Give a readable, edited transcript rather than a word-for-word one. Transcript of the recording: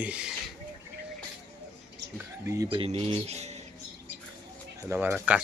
ગાડી ભાઈની અને અમારા.